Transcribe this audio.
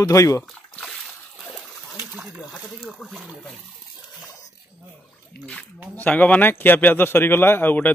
ଧୋଇବ। ସାଙ୍ଗମାନେ, ଖିଆ ପିଆ ତ ସରିଗଲା, ଆଉ ଗୋଟେ।